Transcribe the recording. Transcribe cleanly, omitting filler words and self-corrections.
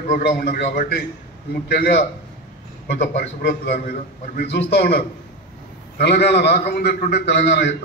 Programme ఉన్నారు కాబట్టి ముఖ్యంగా కొంత పరిశుభ్రత దాని మీద మరి మీరు చూస్తూ ఉన్నారు. తెలంగాణ రాకముందు ఎట్లుంటే తెలంగాణ.